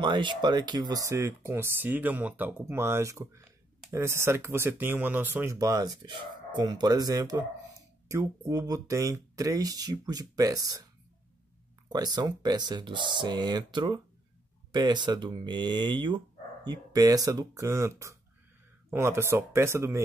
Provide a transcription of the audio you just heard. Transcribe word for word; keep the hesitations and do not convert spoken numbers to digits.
Mas para que você consiga montar o cubo mágico, é necessário que você tenha umas noções básicas, como por exemplo, que o cubo tem três tipos de peça. Quais são? Peças do centro, peça do meio e peça do canto. Vamos lá, pessoal, peça do meio.